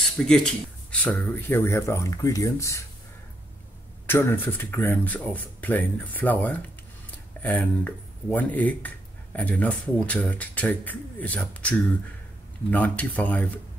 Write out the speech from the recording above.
Spaghetti. So here we have our ingredients: 250 grams of plain flour and one egg and enough water to take is up to 95